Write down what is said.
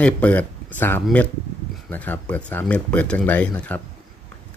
ให้เปิด 3 เม็ดนะครับ เปิด 3 เม็ดเปิดจังไดนะครับ